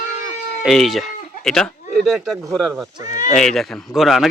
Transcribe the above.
এই যে এটা, এটা একটা ঘোড়ার বাচ্চা ভাই। এই দেখেন ঘোড়া।